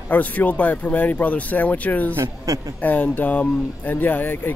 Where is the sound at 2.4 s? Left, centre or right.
Right.